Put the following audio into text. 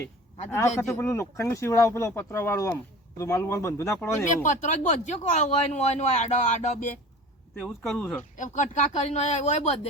હા તો જજો. આ વખતે પેલું લોખંડનું સીવડાવું, પેલો પત્ર વાળું, આમ રૂમાલ રૂમાલ બંધુ ના પડે ને એવું. બે પત્રો જ બધજો કોઈ હોય ને હોય ને હોય, આડો આડો બે. તો એવું જ કરવું છે. એ કટકા કરીને હોય હોય બધે.